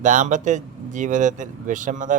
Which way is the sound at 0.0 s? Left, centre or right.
Right.